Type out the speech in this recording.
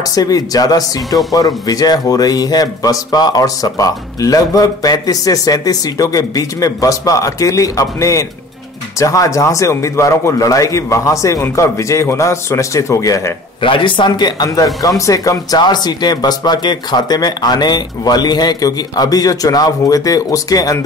से भी ज्यादा सीटों पर विजय हो रही है बसपा और सपा। लगभग 35 से 37 सीटों के बीच में बसपा अकेली अपने जहां जहां से उम्मीदवारों को लड़ाएगी वहां से उनका विजय होना सुनिश्चित हो गया है। राजस्थान के अंदर कम से कम 4 सीटें बसपा के खाते में आने वाली हैं, क्योंकि अभी जो चुनाव हुए थे उसके अंदर।